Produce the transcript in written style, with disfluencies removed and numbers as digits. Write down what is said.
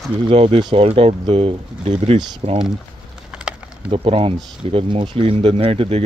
This is how they sort out the debris from the prawns, because mostly in the net they